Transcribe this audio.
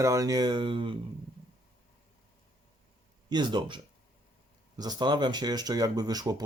Generalnie jest dobrze. Zastanawiam się jeszcze, jakby wyszło.